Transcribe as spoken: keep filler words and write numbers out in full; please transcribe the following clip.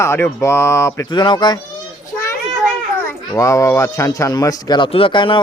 अरे बापरे, तुझं नाव काय? वा वा वा, छान छान, मस्त केला. तुझं काय नाव?